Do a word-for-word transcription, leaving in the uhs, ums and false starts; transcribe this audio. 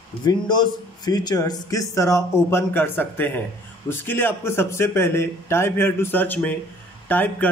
Windows features किस तरह open कर सकते हैं। उसके लिए आपको सबसे पहले type here to search में टाइप कर।